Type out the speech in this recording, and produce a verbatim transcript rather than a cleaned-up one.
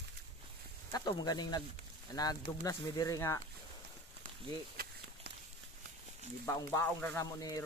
Kato mo ganing nag nagdugnas mi diri nga gi gibaong-baong ra namo ni.